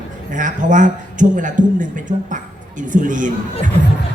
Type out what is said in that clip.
นะฮะเพราะว่าช่วงเวลาทุ่มหนึ่งเป็นช่วงปักอินซูลิน